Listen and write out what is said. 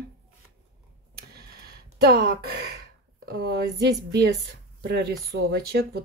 Так, здесь без прорисовочек. Вот.